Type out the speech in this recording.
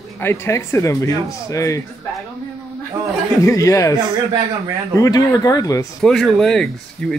I texted him, but he didn't say. Just bag on him all night. Oh, yes. Yeah, we're going to bag on Randall. We would do it regardless. Close your legs, you